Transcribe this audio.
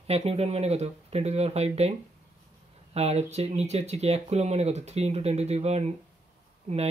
1 Newton মানে কত? 10 to the power 5 dyne। আর হচ্ছে নিচে হচ্ছে কি 1 কুলম মানে কত? 3 into 10 to the power 9।